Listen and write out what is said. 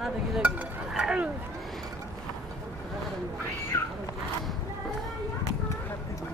Hadi güle güle.